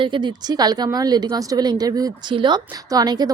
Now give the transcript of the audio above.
দিচ্ছি। কালকে আমার lady constable interview ছিল, তো অনেকে।